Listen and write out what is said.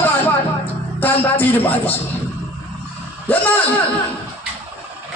താൻ തീരുമാനിച്ചു. എന്നാൽ.